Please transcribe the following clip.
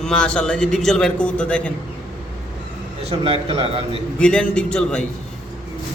মাশাআল্লাহ, এই যে ডিপজল ভাইয়ের কবুতর দেখেন। এসব লাইট কালার আনবি। ভিলেন ডিপজল ভাই।